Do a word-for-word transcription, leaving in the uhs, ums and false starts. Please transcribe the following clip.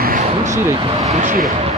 Mentira, Heitor. Mentira.